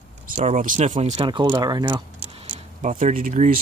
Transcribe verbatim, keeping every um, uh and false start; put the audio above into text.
Sorry about the sniffling, it's kinda cold out right now. About thirty degrees.